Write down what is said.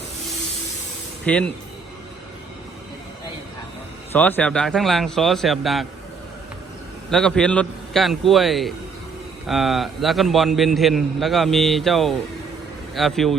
Paint สอแสบดากทั้งรางสอแสบดาก แล้วก็ paint รถก้านกล้วยดราก้อนบอลเบนเทน แล้วก็มีเจ้าอาฟิล